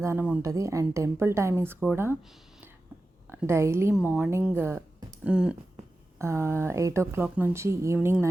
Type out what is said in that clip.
ఉంటుంది. And temple timings కూడా daily morning 8 o'clock నుంచి ఈవినింగ్.